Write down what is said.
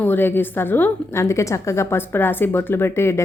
ఊరేగిస్తారు. అందుకే చక్కగా పసుపు రాసి బొట్లు పెట్టి.